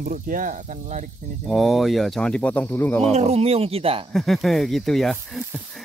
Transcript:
Dia akan lari ke sini-sini. Oh iya, jangan dipotong dulu nggak apa-apa. Mengerumyung kita. Gitu ya.